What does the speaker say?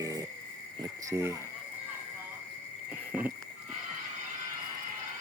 Let's see.